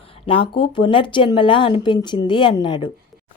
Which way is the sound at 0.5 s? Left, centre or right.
Centre.